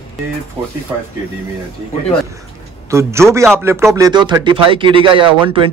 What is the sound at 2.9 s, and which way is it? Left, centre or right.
A man's voice, centre.